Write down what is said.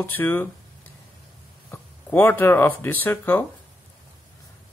To a quarter of this circle.